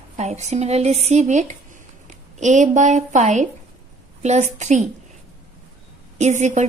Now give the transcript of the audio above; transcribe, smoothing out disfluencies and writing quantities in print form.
5. Similarly, C bit, A by 5 plus 3 is equal.